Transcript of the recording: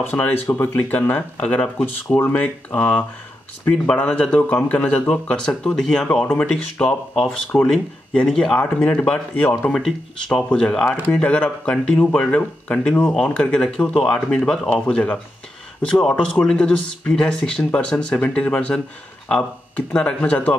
Option आ रहा है, इसके ऊपर क्लिक करना है। अगर आप कुछ स्क्रॉल में स्पीड बढ़ाना चाहते हो, कम करना चाहते हो, कर सकते हो। देखिए यहाँ पे automatic stop of scrolling, यानी कि 8 मिनट बाद ये ऑटोमेटिक स्टॉप हो जाएगा। 8 मिनट अगर आप कंटिन्यू पढ़ रहे हो, कंटिन्यू ऑन करके रखे हो तो 8 मिनट बाद ऑफ हो जाएगा। उसके बाद ऑटो स्क्रॉलिंग का जो स्पीड है 16%, 17%, आप कितना रखना चाहते हो।